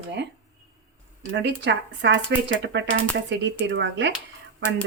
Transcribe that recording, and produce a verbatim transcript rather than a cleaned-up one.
ನೋಡಿ, ಚ ಸಾಸಿವೆ ಚಟಪಟ ಅಂತ ಸಿಡಿತಿರುವಾಗಲೇ ಒಂದು.